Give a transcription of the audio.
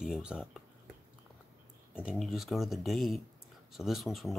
Videos up. And then you just go to the date. So this one's from